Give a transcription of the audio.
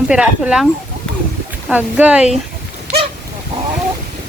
Piraso lang. Agay.